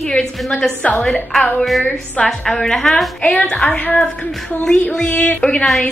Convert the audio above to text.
Here, it's been like a solid hour slash hour and a half, and I have completely organized